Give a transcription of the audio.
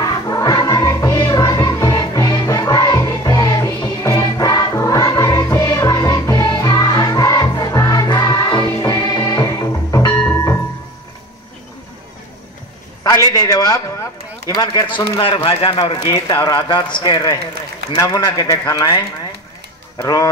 ताली दे दो आप। ईमान के सुंदर भजन और गीत और आदर्श के नमूना के देखना है।